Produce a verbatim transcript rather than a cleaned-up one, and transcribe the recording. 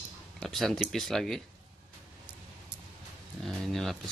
Lapisan tipis lagi. Nah, ini lapis.